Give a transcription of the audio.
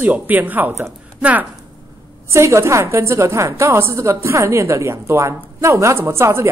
有编号的。那这个碳跟这个碳刚好是这个碳链的两端。那我们要怎么知道这两？